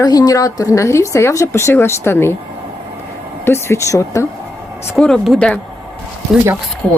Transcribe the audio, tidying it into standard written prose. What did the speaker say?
Генератор нагрівся, я вже пошила штани до світшота. Скоро буде, ну як скоро.